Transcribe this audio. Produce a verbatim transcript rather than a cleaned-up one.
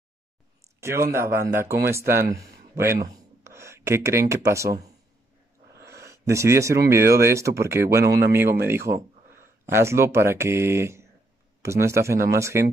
¿Qué onda, banda? ¿Cómo están? Bueno, ¿qué creen que pasó? Decidí hacer un video de esto porque, bueno, un amigo me dijo, hazlo para que, pues, no estafen a más gente.